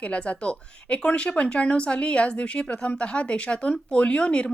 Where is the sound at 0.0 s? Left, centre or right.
Left.